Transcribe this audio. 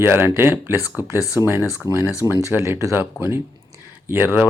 చేయాలంటే ప్లస్కు plus, మైనస్కు minus మంచిగా lead తాపుకొని ఎర్ర.